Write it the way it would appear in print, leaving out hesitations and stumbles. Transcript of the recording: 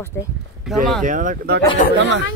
Usted. Cama. Cama.